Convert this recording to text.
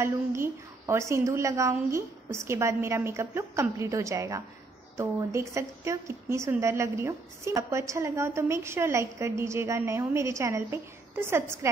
लूँगी और सिंदूर लगाऊंगी, उसके बाद मेरा makeup look complete हो जाएगा। तो देख सकते हो कितनी सुंदर लग रही हो। आपको अच्छा लगा हो तो make sure like कर दीजिएगा, नए हो मेरे चैनल पे तो सब्सक्राइब।